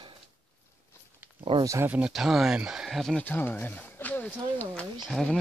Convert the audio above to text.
Laura's having a time, having a time. Having a time, all right. Having